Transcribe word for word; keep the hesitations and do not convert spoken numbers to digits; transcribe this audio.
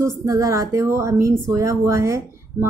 सुस्त नज़र आते हो, अमीन सोया हुआ है।